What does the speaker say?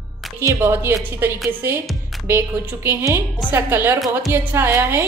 देखिए बहुत ही अच्छी तरीके से बेक हो चुके हैं। इसका कलर बहुत ही अच्छा आया है।